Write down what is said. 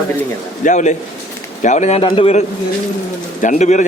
രാവിലെ ഞാൻ രണ്ട് പേര്.